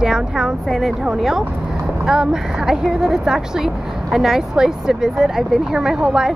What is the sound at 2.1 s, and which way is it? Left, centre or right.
Speech, centre.